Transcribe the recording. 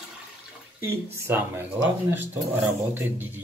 И самое главное, что работает.